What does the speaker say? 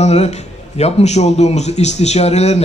Yapmış olduğumuz istişareler.